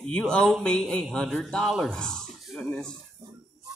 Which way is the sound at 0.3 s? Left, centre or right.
Centre.